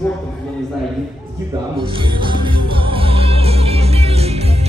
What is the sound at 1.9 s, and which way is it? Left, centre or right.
Music, centre.